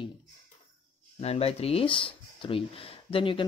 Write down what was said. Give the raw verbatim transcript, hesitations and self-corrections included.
nine by three is three. Then you can